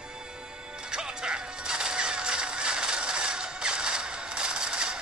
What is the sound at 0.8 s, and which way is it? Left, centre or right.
Music, centre.